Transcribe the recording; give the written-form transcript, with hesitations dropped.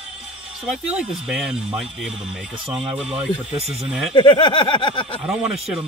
So I feel like this band might be able to make a song I would like, but this isn't it. I don't want to shit on